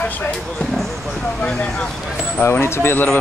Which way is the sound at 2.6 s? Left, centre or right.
Left.